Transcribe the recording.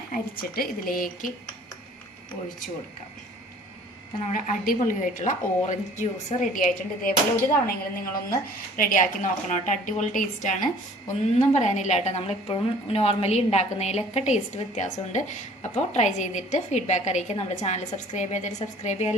അരിച്ചിട്ട് ഇതിലേക്ക് ഒഴിച്ചു കൊടുക്കാം. അപ്പം നമ്മുടെ അടിപൊളിയായിട്ടുള്ള orange juice ready ആയിട്ടുണ്ട്. ഇതേപോലെ ഒരു തവണയെങ്കിലും നിങ്ങളൊന്ന് റെഡിയാക്കി നോക്കണം കേട്ടോ. അടിപൊളി ടേസ്റ്റാണ്, ഒന്നും പറയാനില്ല കേട്ടോ. നമ്മളെപ്പോഴും നോർമലി ഉണ്ടാക്കുന്നതിലൊക്കെ ടേസ്റ്റ് വ്യത്യാസമുണ്ട്. അപ്പോൾ ട്രൈ ചെയ്തിട്ട് ഫീഡ്ബാക്ക് അറിയിക്കുക. നമ്മുടെ ചാനൽ സബ്സ്ക്രൈബ് ചെയ്തിട്ട് സബ്സ്ക്രൈബ് ചെയ്യുക.